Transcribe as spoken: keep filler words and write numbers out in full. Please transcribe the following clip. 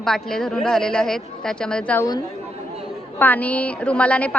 बाटले धरून राहिलेले आहेत. त्याच्यामध्ये जाऊन पाणी रुमालाने.